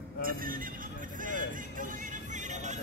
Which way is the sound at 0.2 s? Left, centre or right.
Right.